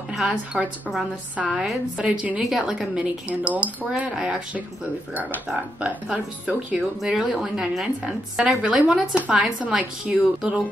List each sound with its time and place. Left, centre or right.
0.5 s a woman's voice: centre
1.3 s speech: centre
5.8 s speech: centre
7.0 s speech: centre